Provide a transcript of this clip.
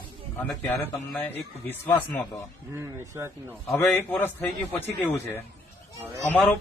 અને ત્યારે તમને એક વિશ્વાસ નહોતો. વિશ્વાસ નો. હવે એક વર્ષ થઈ ગયું પછી કેવું છે? અમારો?